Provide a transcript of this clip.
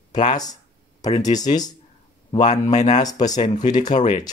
Plus parenthesis 1 minus percent critical rate.